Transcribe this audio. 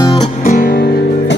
(no speech)